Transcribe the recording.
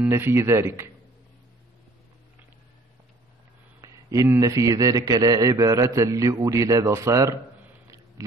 إن في ذلك لعبرة لأولي الأبصار.